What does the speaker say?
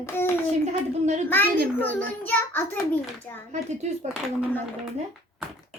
Şimdi hadi bunları düzelim Ben büyük böyle. olunca ata bineceğim. Hadi düz bakalım bunları böyle.